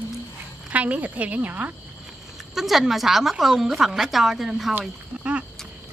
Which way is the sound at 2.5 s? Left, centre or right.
Centre.